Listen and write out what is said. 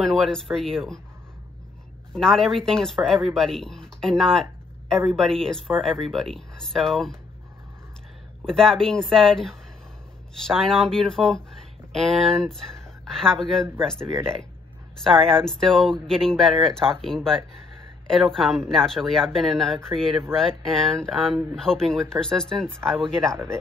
And what is for you. Not everything is for everybody, and not everybody is for everybody. So with that being said, shine on, beautiful, and have a good rest of your day. Sorry, I'm still getting better at talking, but it'll come naturally. I've been in a creative rut, and I'm hoping with persistence, I will get out of it.